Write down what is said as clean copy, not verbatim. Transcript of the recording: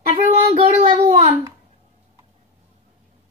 Everyone go to level 1.